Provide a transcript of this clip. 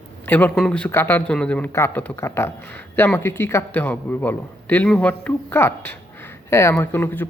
এবার কোনো কিছু কাটার জন্য, যেমন কাট অর্থ কাটা, যে আমাকে কি কাটতে হবে বলো। Tell me what to cut. হ্যাঁ, আমাকে কোনো কিছু।